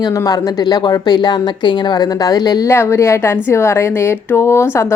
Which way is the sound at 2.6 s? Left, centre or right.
Left.